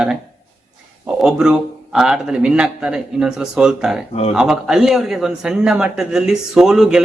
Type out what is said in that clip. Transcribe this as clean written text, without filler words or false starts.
ಒಬ್ರು ಆ ಆಟದಲ್ಲಿ ವಿನ್ ಆಗ್ತಾರೆ, ಇನ್ನೊಂದ್ಸಲ ಸೋಲ್ತಾರೆ. ಆವಾಗ ಅಲ್ಲಿ ಅವರಿಗೆ ಒಂದು ಸಣ್ಣ ಮಟ್ಟದಲ್ಲಿ ಸೋಲು ಗೆಲುವು.